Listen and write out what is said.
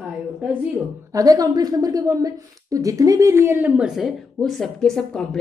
iota 0 आ गए complex number के form में। तो जितने भी रियल नंबर्स है वो सबके सब कॉम्प्लेक्स।